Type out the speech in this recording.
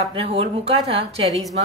આપણે હોલ મૂકા था ચેરીઝમાં.